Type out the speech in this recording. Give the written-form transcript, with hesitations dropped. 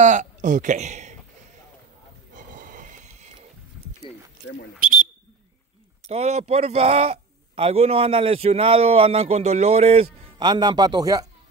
Ok. Todos, porfa. Algunos andan lesionados, andan con dolores, andan patojeados.